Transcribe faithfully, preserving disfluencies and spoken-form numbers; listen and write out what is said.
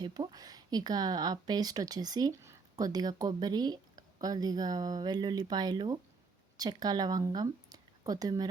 ఇక ఆ పేస్ట్ వచ్చేసి కొద్దిగా కొబ్బరి, కొద్దిగా వెల్లుల్లిపాయలు, చెక్క లవంగం, కొత్తిమీర.